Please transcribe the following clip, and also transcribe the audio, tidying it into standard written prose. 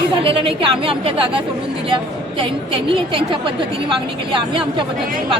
झालेलं नाही की आम्ही आमच्या जागा सोडून दिल्या. त्यांनी त्यांच्या पद्धतीने मागणी केली, आम्ही आमच्या पद्धतीने मागणी.